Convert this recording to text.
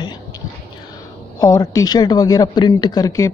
और T shirt वगैरह print करके।